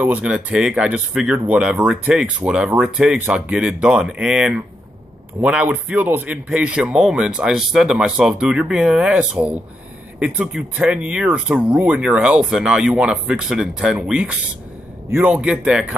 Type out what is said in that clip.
It was going to take. I just figured whatever it takes, whatever it takes, I'll get it done. And when I would feel those impatient moments, I said to myself, dude, you're being an asshole. It took you 10 years to ruin your health, and now you want to fix it in 10 weeks? You don't get that.